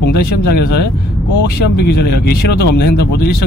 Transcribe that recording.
공단 시험장에서 꼭 시험 보기 전에 여기 신호등 없는 횡단보도 일성.